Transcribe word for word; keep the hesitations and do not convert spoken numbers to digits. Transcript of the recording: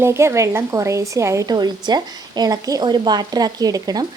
ഇതിലേക്ക് വെള്ളം കുറേശ്ശെയായിട്ട് ഒഴിച്ച് ഇളക്കി ഒരു ബാറ്ററാക്കി എടുക്കണം.